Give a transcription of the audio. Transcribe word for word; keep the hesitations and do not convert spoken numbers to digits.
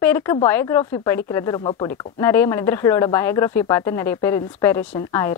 பேருக்கு பயோகிராஃபி படிக்கிறது ரொம்ப பிடிக்கும். நிறைய மனிதர்களோட பயோகிராஃபி பார்த்து நிறைய பேர் இன்ஸ்பிரேஷன் ஆயிருக்கு.